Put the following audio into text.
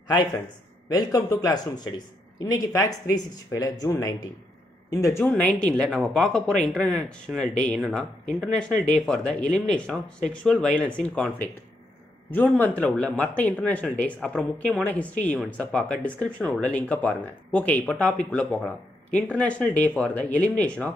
Hi friends, welcome to Classroom Studies. இன்றைக்கி facts 365ல June 19. இந்த June 19 நம்ம பார்க்க போகிற இன்டர்நேஷ்னல் டே என்னன்னா, International Day for the Elimination of Sexual Violence in Conflict. June மந்தில் உள்ள மற்ற இன்டர்நேஷ்னல் டேஸ் அப்புறம் முக்கியமான ஹிஸ்ட்ரி ஈவெண்ட்ஸை பார்க்க டிஸ்கிரிப்ஷனில் உள்ள லிங்கை பாருங்கள். ஓகே, இப்போ டாபிக் உள்ள போகலாம். International Day for the Elimination of